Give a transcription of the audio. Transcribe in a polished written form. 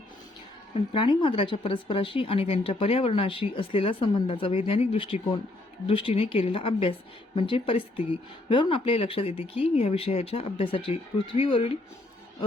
पण प्राणीमात्राच्या परस्पराशी आणि त्यांच्या पर्यावरणाशी असलेल्या संबंधाचा वैज्ञानिक दृष्टीने केलेला अभ्यास म्हणजे पारिस्थितिकी. यावरून आपल्या लक्षात येते की या विषयाच्या अभ्यासाचे पृथ्वीवरील.